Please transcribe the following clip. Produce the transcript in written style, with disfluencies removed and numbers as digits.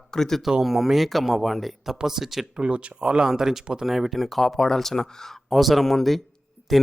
ప్రకృతితో మమేకం అవ్వండి. తపస్సు చెట్టులు చాలా అంతరించిపోతున్నాయి. వీటిని కాపాడాల్సిన అవసరం ఉంది.